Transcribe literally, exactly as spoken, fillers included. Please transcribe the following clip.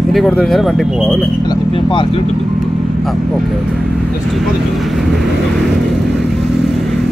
ഇനി കൊടുത്തു കഴിഞ്ഞാൽ വണ്ടി പോവാം അല്ലേ? അല്ല, ഇപ്പം ഞാൻ പാർക്കിലിട്ടിട്ട്. ആ, okay okay. Just പതുക്കെ.